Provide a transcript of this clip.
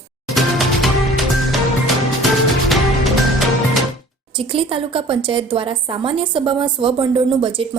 ચીખલી તાલુકા પંચાયત દ્વારા સામાન્ય સભામાં સ્વભંડોળનું બજેટ.